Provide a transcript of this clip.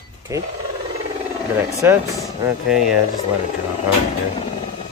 Okay. It accepts. Okay, yeah, just let it drop. I don't care.